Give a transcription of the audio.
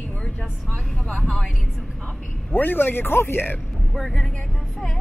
We were just talking about how I need some coffee. Where are you going to get coffee at? We're going to get cafe.